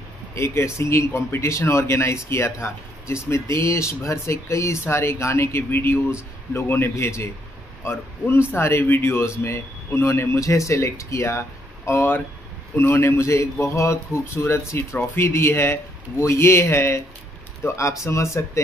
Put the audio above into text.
एक singing competition organise किया था, जिसमें देश भर से कई सारे गाने के वीडियोस लोगों ने भेजे और उन सारे वीडियोस में उन्होंने मुझे सेलेक्ट किया और उन्होंने मुझे एक बहुत खूबसूरत सी ट्रॉफ़ी दी है, वो ये है। तो आप समझ सकते।